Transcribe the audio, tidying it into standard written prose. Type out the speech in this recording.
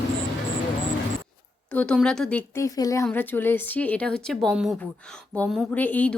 তো তোমরা তো দেখতেই ফেলে আমরা চলে এসেছি। এটা হচ্ছে ব্রহ্মপুর। ব্রহ্মপুরে এই।